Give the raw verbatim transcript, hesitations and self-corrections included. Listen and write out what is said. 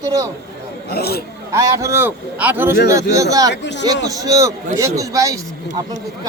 সতেরো, আয় আঠারো, আঠারোশো টাকা, দুই হাজার, একুশশো, একুশ, বাইশ। আপনার।